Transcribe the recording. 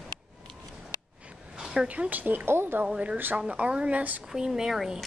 Here we come to the old elevators on the RMS Queen Mary.